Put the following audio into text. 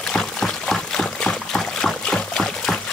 (no speech)